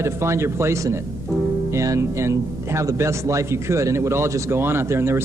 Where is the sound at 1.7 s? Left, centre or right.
Right.